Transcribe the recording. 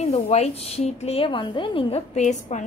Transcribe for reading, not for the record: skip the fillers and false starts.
இந்த ஒயிட் ஷீட்லேயே வந்து நீங்கள் பேஸ்ட் பண்ணி.